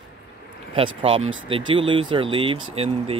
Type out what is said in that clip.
Pest problems. They do lose their leaves in the